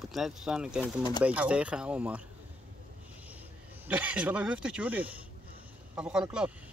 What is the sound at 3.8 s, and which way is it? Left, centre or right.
Speech, centre.